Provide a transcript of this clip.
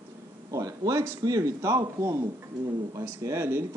Olha, o XQuery, tal como o SQL, ele